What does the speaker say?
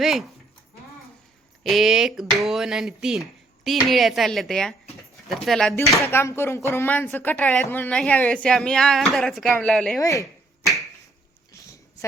होय. एक, दोन आणि तीन, तीन इळ्या चालल्या त्या. तर चला, दिवसा काम करून करून माणसं कटाळ्यात, म्हणून ह्या वेळेस आम्ही अंधाराचं काम लावलंय. होय.